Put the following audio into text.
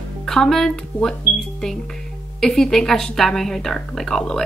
Comment what you think. If you think I should dye my hair dark, like all the way.